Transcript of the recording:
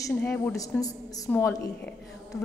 है वो distance small ए है, तो।